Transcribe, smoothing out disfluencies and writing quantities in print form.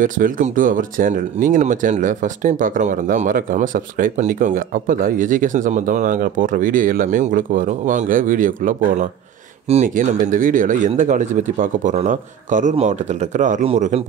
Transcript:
Welcome to our channel. நீங்கள் நம்ம சேனலை ஃபஸ்ட் டைம் பார்க்குற மாதிரி இருந்தால் மறக்காமல் சப்ஸ்கிரைப் பண்ணிக்கோங்க. அப்போ தான் எஜுகேஷன் சம்மந்தமாக நாங்கள் போடுற வீடியோ எல்லாமே உங்களுக்கு வரும். வாங்க வீடியோக்குள்ளே போகலாம். இன்றைக்கி நம்ம இந்த வீடியோவில் எந்த காலேஜ் பற்றி பார்க்க போகிறோன்னா, கரூர் மாவட்டத்தில் இருக்கிற அருள்முருகன்.